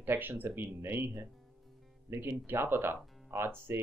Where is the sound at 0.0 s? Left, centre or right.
Right.